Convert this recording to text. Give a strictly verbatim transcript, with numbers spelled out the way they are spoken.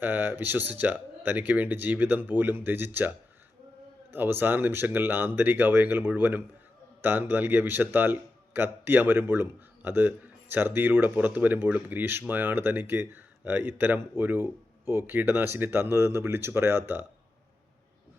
വിശ്വസിച്ച, തനിക്ക് വേണ്ടി ജീവിതം പോലും ത്യജിച്ച, അവസാന നിമിഷങ്ങളിൽ ആന്തരിക അവയവങ്ങൾ മുഴുവനും താൻ നൽകിയ വിഷത്താൽ കത്തിയമരുമ്പോഴും അത് ഛർദിയിലൂടെ പുറത്തു വരുമ്പോഴും ഗ്രീഷ്മയാണ് തനിക്ക് ഇത്തരം ഒരു കീടനാശിനി തന്നതെന്ന് വിളിച്ചു പറയാത്ത.